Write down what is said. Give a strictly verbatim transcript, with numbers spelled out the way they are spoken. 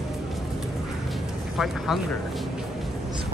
Fight hunger.